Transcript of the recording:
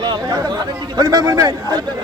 বলি ম্যাম।